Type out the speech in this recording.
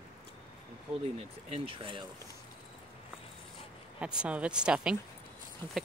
I'm holding its entrails. That's some of its stuffing.